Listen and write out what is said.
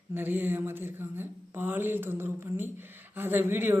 நிறைய ஏமாற்றிருக்காங்க. பாலியல் தொந்தரவு பண்ணி அதை வீடியோ.